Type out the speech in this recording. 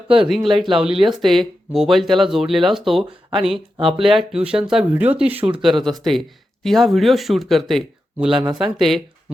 Ring light लावलेली असते, mobile त्याला जोडलेला असतो आणि आपल्या ट्युशनचा व्हिडिओ ती शूट करत असते. ती हा व्हिडिओ शूट करते, मुलांना सांगते.